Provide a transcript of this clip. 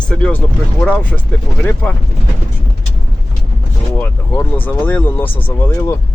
Серйозно прихворав, щось типу грипа. От, горло завалило, носа завалило.